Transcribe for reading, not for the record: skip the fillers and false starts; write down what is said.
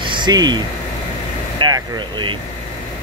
See accurately.